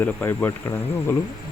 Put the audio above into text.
Pipe పట్టుకోవడానికి ఒకరు.